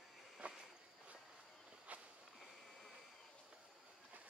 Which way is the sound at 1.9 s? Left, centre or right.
Right.